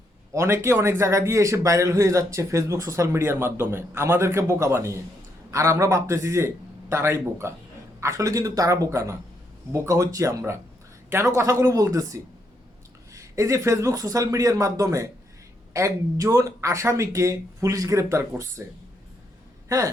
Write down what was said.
অনেকে অনেক জায়গা দিয়ে এসে ভাইরাল হয়ে যাচ্ছে ফেসবুক সোশ্যাল মিডিয়ার মাধ্যমে আমাদেরকে বোকা বানিয়ে, আর আমরা ভাবতেছি যে তারাই বোকা। আসলে কিন্তু তারা বোকা না, বোকা হচ্ছি আমরা। কেন কথাগুলো বলতেছি? এই যে ফেসবুক সোশ্যাল মিডিয়ার মাধ্যমে একজন আসামিকে পুলিশ গ্রেপ্তার করছে, হ্যাঁ।